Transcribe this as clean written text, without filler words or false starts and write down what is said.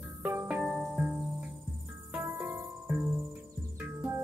(no speech)